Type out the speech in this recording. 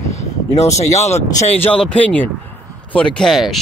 You know what I'm saying? Y'all change y'all opinion for the cash.